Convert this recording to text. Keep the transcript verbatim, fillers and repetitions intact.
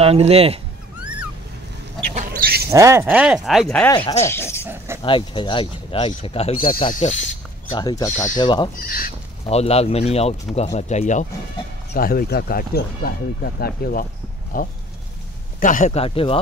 आंगले है है आई है है आई है आई है आई है काहे का काटे काहे का काटे वाह। आओ लाल मनी आओ तुमका बताइए आओ काहे का काटे काहे का काटे वाह आओ काहे काटे वाह।